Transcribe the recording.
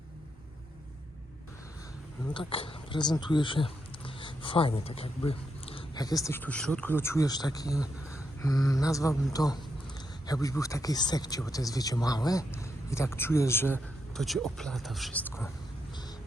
No tak prezentuje się fajnie, tak jakby jak jesteś tu w środku, to czujesz taki, nazwałbym to, jakbyś był w takiej sekcie, bo to jest, wiecie, małe i tak czujesz, że to cię oplata wszystko.